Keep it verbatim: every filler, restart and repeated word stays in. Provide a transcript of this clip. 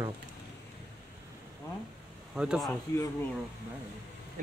Huh? হয়তো।